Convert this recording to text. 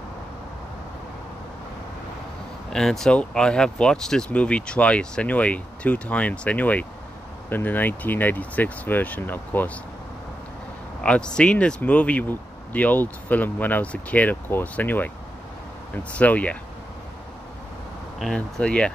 And so I have watched this movie twice anyway, two times anyway, in the 1996 version, of course. I've seen this movie, the old film, when I was a kid, of course, anyway. And so yeah.